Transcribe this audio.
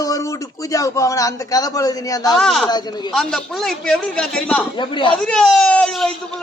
ஒரு வீட்டு கூஜாவுக்கு போவாங்க அந்த கதை போல நீ அந்த அர்ஜுனராஜனுக்கு. அந்த புள்ள இப்ப எப்படி இருக்கா தெரியுமா? எப்படி? 17 வயசு புள்ள.